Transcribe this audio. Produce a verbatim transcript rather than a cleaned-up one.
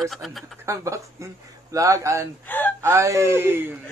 First unboxing vlog and I.